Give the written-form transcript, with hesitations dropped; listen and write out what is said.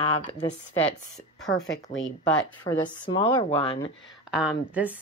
This fits perfectly, but for the smaller one, this